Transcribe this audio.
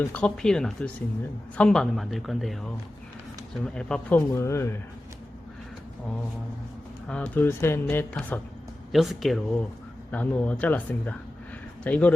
커피를 놔둘 수 있는 선반을 만들 건데요. 좀 에바폼을 하나, 둘, 셋, 넷, 다섯, 6개로 나누어 잘랐습니다. 자, 이거를